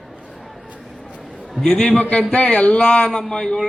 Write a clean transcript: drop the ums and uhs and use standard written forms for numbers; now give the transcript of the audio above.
ಗೆದಿಬೇಕಂತ ಎಲ್ಲ ನಮ್ಮ ಏಳು.